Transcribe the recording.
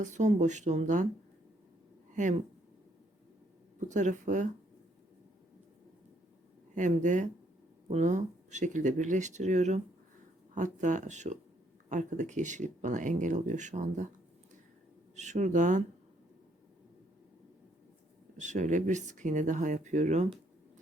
Son boşluğumdan hem bu tarafı hem de bunu bu şekilde birleştiriyorum. Hatta şu arkadaki yeşil ip bana engel oluyor şu anda. Şuradan şöyle bir sık iğne daha yapıyorum.